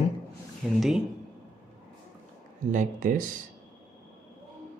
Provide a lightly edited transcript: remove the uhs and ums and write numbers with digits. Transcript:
Hindi like this.